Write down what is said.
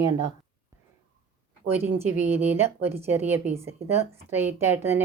കണ്ടോ, 1 ഇഞ്ച് വീതിയിൽ ഒരു ചെറിയ പീസ്. ഇത് സ്ട്രെയിറ്റായിട്ട് തന്നെ.